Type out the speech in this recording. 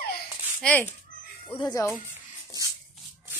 हे उधर जाओ।